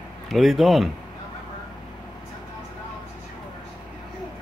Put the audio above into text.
What are you doing?